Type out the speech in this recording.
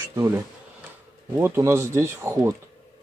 Что ли. Вот у нас здесь вход.